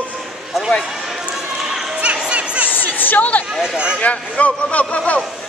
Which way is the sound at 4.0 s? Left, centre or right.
Left.